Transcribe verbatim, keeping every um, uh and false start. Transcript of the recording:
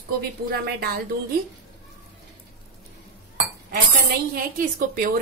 इसको भी पूरा मैं डाल दूंगी। ऐसा नहीं है कि इसको प्योर।